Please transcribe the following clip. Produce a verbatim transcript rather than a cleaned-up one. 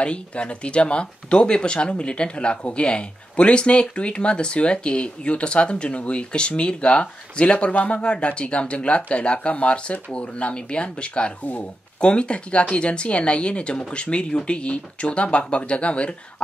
का नतीजा में दो बेपछानू मिलिटेंट हलाक हो गए हैं। पुलिस ने एक ट्वीट में दस्यो है कि यो तसादम जनूबी कश्मीर का जिला पुलवामा का डाचीगाम जंगलात का इलाका मारसर और नामीबियान बशकार हुओ। कौमी तहकीकाती agency N आई ए ने जम्मू कश्मीर यूटी की चौदह बख बख जगह पर।